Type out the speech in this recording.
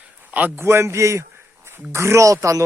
A głębiej grota. No.